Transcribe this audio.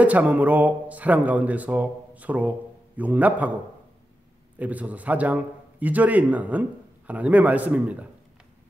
참음으로 사랑 가운데서 서로 용납하고, 에베소서 4장 2절에 있는 하나님의 말씀입니다.